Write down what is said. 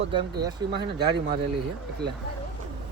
કેમ કે એસીમાં છે ને જારી મારેલી છે એટલે.